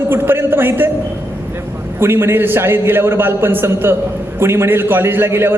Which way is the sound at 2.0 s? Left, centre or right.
Right.